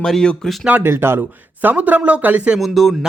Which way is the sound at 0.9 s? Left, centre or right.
Right.